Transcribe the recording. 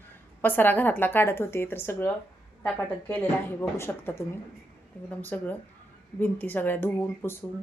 पसारा घरातला काढत होते तर सगळं टाकाटक केलेलं आहे, बघू शकता तुम्ही. एकदम सगळं भिंती सगळ्या धुवून पुसून.